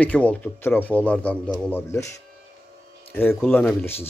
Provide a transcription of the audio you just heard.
2 voltluk trafolardan da olabilir. Kullanabilirsiniz.